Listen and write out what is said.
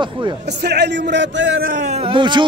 أخويا السلعة اليوم راه طايره. موجود.